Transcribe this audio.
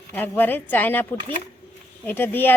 একবারে চায়না পুঁটি এটা দিয়ে।